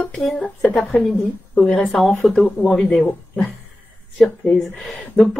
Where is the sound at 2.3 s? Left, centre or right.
Left.